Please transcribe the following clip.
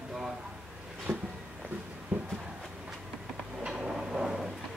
Rồi.